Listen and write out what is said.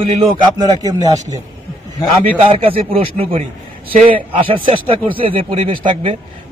লোক আপনারা কেমনে আসলেন? আমি তার কাছে প্রশ্ন করি, সে আসার চেষ্টা করছে যে পরিবেশ থাকবে।